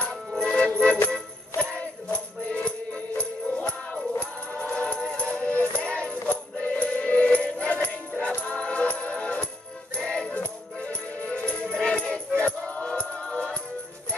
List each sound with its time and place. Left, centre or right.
0.4 s music: left
4.7 s music: left